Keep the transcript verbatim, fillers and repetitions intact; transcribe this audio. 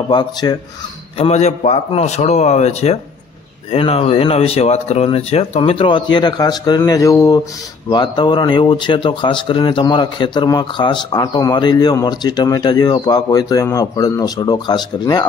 પાક છે, એમાં જે પાકનો સડો આવે છે એના એના વિશે વાત કરવાની છે. તો મિત્રો, અત્યારે ખાસ કરીને જેવું વાતાવરણ એવું છે તો ખાસ કરીને તમારા ખેતરમાં ખાસ આંટો મારી લ્યો. મરચી, ટમેટા જેવા પાક હોય તો એમાં ફળનો સડો ખાસ કરીને.